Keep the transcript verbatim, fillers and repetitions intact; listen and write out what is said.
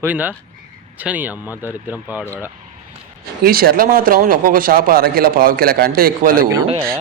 పోయిందా? చని అమ్మ దరిద్రం పాడువాడ. ఈ షర్ల మాత్రం ఒక్కొక్క చేప అరకిలో పావు కిలో కంటే ఎక్కువ లేవు.